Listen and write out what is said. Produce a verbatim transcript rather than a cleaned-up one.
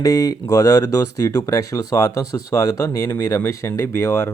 అండి గోదావరి దోస్త్ యూట్యూబ్ ప్రేక్షకుల స్వాగతం, సుస్వాగతం. నేను మీ రమేష్ అండి, భీమవరం.